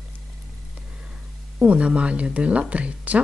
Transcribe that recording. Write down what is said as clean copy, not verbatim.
Una maglia della treccia.